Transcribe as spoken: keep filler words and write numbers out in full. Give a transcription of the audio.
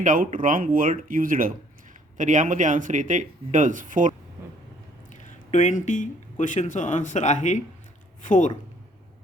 Out wrong word used. तर यामध्ये answer येते does, four. Twenty क्वेश्चनचं answer आहे फोर.